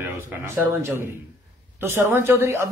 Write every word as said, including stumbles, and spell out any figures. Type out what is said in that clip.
है उसका नाम। सरवन चौधरी। तो सरवन चौधरी अभी।